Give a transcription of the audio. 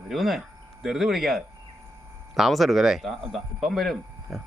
വരുന്നേ, ധൃതി പിടിക്കാതെ. താമസം എടുക്കും അല്ലേ? ഇപ്പം വരും.